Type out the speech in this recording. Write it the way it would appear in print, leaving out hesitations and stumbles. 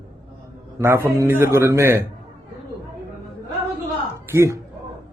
না আপন নিজের ঘরের মেয়ে? কি?